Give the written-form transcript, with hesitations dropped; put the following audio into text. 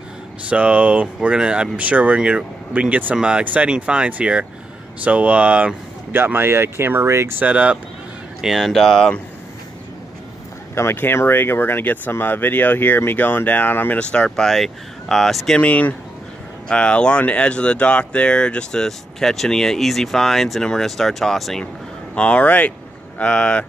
So I'm sure we can get some exciting finds here. So got my camera rig set up, and got my camera rig, and we're gonna get some video here, me going down. I'm gonna start by skimming along the edge of the dock there just to catch any easy finds, and then we're gonna start tossing. All right.